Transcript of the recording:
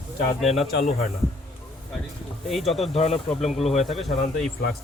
Charge নেয় না, চালু হয় না। এই যত ধরনের প্রবলেমগুলো হয়ে থাকে সাধারণত এই ফ্লাক্স।